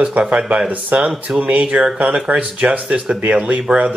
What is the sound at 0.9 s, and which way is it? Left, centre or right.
Speech, right.